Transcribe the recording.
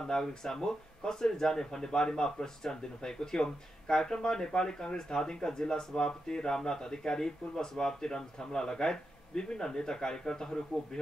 नागरिक सामु कसरी जाने भन्ने बारेमा प्रशिक्षण दिनुभएको थियो। कार्यक्रममा नेपाली कांग्रेस धादिङका जिल्ला सभापति रामनाथ अधिकारी, पूर्व सभापति रञ्जित धमला लगायत विभिन्न नेता कार्यकर्ताहरूको।